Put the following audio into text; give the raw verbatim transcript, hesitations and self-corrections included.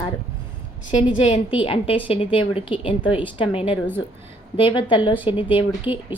శని జయంతి అంటే శనిదేవుడికి ఎంతో ఇష్టమైన రోజు. దేవతల్లో శనిదేవుడికి.